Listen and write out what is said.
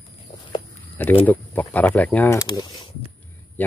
Jadi untuk box paraflexnya untuk yang